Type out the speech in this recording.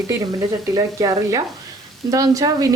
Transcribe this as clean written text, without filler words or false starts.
ഇരുമ്പിന്റെ ചട്ടിയിൽ വയ്ക്കാറില്ല. എന്താണെന്ന് വെച്ചാൽ.